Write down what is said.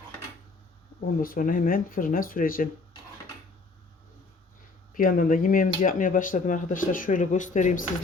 Ondan sonra hemen fırına süreceğim. Bir yandan da yemeğimizi yapmaya başladım arkadaşlar. Şöyle göstereyim sizlere.